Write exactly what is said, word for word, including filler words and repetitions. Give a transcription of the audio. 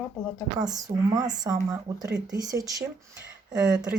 Трапила така сума саме у три тисячі.